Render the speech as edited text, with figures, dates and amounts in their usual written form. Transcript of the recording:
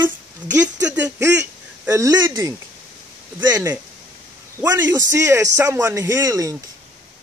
Gifted leading. Then when you see someone healing,